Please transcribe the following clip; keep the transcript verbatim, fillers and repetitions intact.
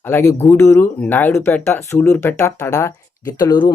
అలాగే గూడూరు, నాయుడుపేట, సూళ్లూరుపేట, తడ, గిద్దలూరు.